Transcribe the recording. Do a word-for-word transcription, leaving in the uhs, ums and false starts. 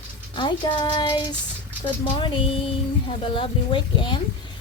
Hi guys! Good morning! Have a lovely weekend.